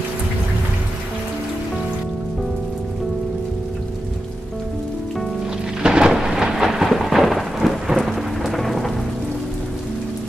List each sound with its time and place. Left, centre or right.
5.8 s thunder: centre